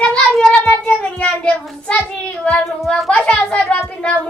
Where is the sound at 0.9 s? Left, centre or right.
Left.